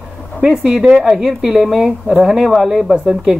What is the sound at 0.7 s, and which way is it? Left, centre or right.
Speech, centre.